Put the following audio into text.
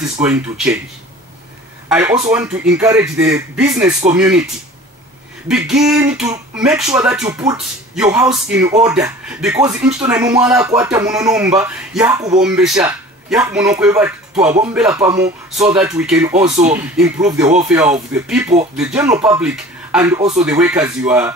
Is going to change. I also want to encourage the business community. Begin to make sure that you put your house in order, because inchito naimwe mwalakwata muno nomba yakubombesha, yakumona ukweba twabombela pamo so that we can also improve the welfare of the people, the general public, and also the workers you are.